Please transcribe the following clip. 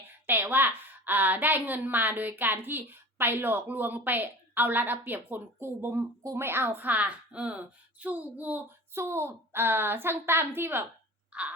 แต่ว่า ได้เงินมาโดยการที่ไปหลอกลวงไปเอารัดเอาเปรียบคนกูไม่เอาค่ะ เออ สู้กูสู้ ช่างตั้มที่แบบ